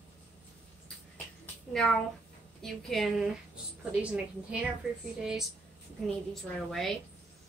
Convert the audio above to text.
Now, you can just put these in a container for a few days. You can eat these right away.